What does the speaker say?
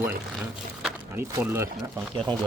ด้วยนะ อันนี้ทนเลยนะฝังเกียร์ทองเหลือง